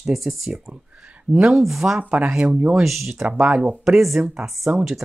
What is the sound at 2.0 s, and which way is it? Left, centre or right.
Speech, right.